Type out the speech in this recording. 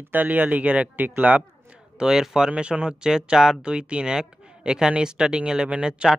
Italia লিগের একটি club. তো এর ফরমেশন হচ্ছে 4-2-3-1। এখানে স্টার্টিং ইলেভেনে চার।